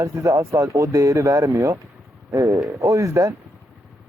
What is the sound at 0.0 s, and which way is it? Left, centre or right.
Speech, right.